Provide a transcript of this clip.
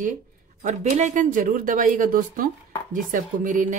और bell icon जरूर दबाइएगा दोस्तों, जिससे आपको मेरे नए।